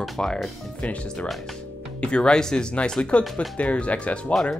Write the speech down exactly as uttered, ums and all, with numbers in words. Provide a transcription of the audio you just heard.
Required and finishes the rice. If your rice is nicely cooked but there's excess water,